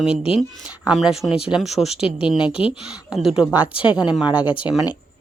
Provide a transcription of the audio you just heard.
দিন আমরা শুনেছিলাম ষষ্ঠীর দিন নাকি দুটো বাচ্চা এখানে মারা গেছে, মানে।